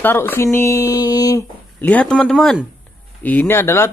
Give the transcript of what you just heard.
Taruh sini. Lihat teman-teman. Ini adalah